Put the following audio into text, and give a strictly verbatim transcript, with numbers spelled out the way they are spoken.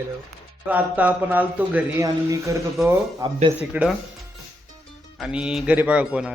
तर आता आपण आलतो घरी आणि मी करत होतो अभ्यास इकडं आणि घरी बघा कोण.